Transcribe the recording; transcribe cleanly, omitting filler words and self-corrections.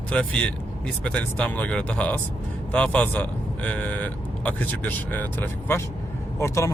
Trafiği nispeten İstanbul'a göre daha az. Daha fazla akıcı bir trafik var. Ortalama.